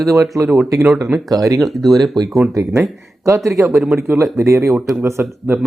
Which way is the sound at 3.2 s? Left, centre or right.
Right.